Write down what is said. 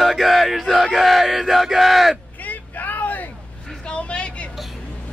So good, you're so good, you're so good. Keep going. She's gonna make it.